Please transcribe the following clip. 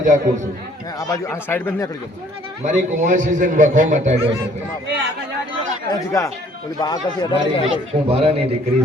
રાખું છું. આ બાજુ, આ સાઈડ પર નીકળી જાઓ. મારી કુંવાસી છે ને વખો મટાડ્યો છે. એ જીગા, ઓલી બા આગળથી. મારી કુંભારાની દીકરી.